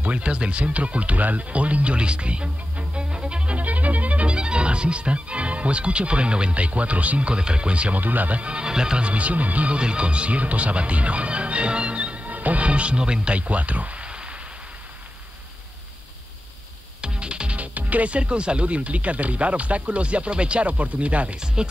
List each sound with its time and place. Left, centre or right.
0.0 s speech: right
4.3 s speech: right
8.0 s speech: right
8.4 s speech: right
9.0 s speech: right
9.8 s speech: right
17.0 s music: right
17.7 s speech: right
21.6 s speech: centre